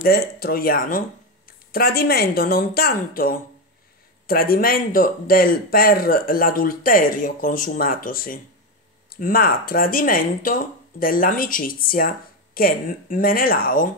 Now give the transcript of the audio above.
Troiano, tradimento non tanto tradimento per l'adulterio consumatosi, ma tradimento dell'amicizia che Menelao